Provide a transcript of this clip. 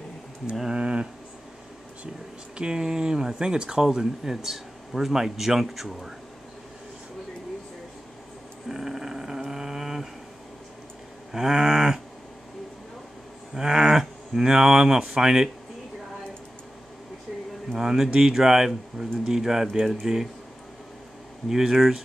Nah. Serious game. I think it's called where's my junk drawer? No, I'm gonna find it. D drive. Make sure you go to On the D drive. Where's the D drive? Data G. Users.